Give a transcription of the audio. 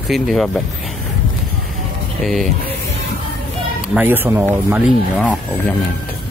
Quindi vabbè. Ma io sono maligno, no? Ovviamente.